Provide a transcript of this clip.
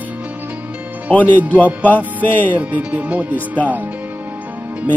On ne doit pas faire des démons des stars.